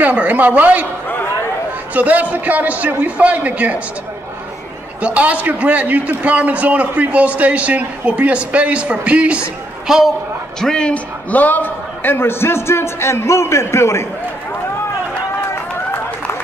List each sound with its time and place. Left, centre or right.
0.0 s a man's voice: right
2.0 s a man's voice: right
5.0 s a man's voice: right
9.8 s a woman's voice: centre
10.6 s a man's voice: centre
11.2 s a man's voice: left